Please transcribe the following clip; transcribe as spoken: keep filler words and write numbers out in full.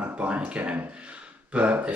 I'd buy it again. But if